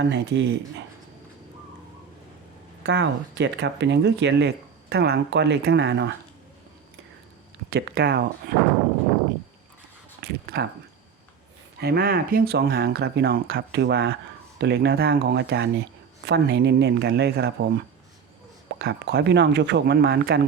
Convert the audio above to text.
ให้ที่ 97 ครับ เป็นหยังคือเขียนเลขทั้งหลังก่อนเลขทั้งหน้าเนาะ 79 ครับ ให้มาเพียงสองหางครับพี่น้องครับ ถือว่าตัวเลขแนวทางของอาจารย์นี่ฟันให้เน้นๆกันเลยครับผม ครับ ขอให้พี่น้องโชคๆ หมานๆ กัน